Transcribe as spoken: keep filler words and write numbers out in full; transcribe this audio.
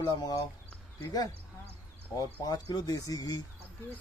मंगाओ, ठीक है, और पाँच किलो देसी घी।